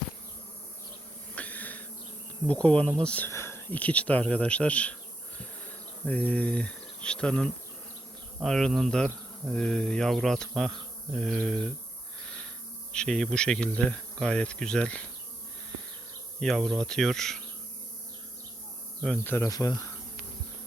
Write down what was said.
Bu kovanımız iki çıta arkadaşlar. Çıtanın arının da yavru atma şeyi bu şekilde gayet güzel yavru atıyor. Ön tarafı.